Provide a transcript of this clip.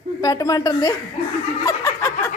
పెట్టమంటుంది.